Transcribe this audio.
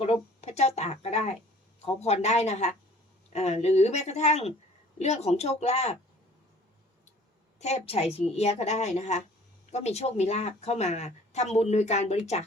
ารพพระเจ้าตากก็ได้ ขอพรได้นะคะ หรือแม้กระทั่งเรื่องของโชคลาภ เทพไฉสิงเอียะก็ได้นะคะ ก็มีโชคมีลาภเข้ามาทำบุญโดยการบริจาค